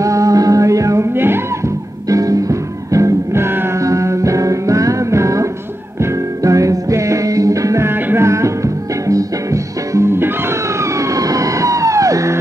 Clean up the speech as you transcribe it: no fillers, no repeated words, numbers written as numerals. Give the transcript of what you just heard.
Boją mnie. Mamo, mamo, to jest piękna gra.